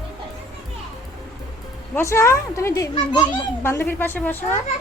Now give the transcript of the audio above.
বসো তুমি, বান্ধবীর পাশে বসো।